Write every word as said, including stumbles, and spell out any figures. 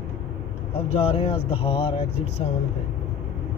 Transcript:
अब जा रहे हैं अजदहार एग्जिट सेवन पे।